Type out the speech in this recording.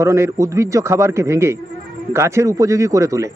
ধরনের উদ্ভিজ্জ খাবারকে ভেঙে গাছের উপযোগী করে তোলে।